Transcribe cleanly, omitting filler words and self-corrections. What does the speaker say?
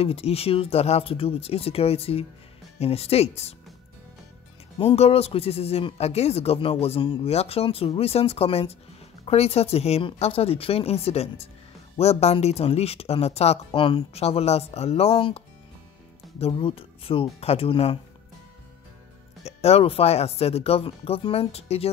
With issues that have to do with insecurity in the state. Mongoro's criticism against the governor was in reaction to recent comments credited to him after the train incident, where bandits unleashed an attack on travelers along the route to Kaduna. El-Rufai has said the government